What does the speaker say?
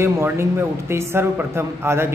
Morning में उठते ही सर्वप्रथम आधा।